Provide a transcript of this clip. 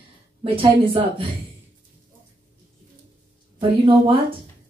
My time is up. But you know what?